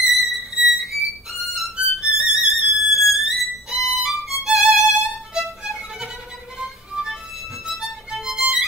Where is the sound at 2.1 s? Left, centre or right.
Centre.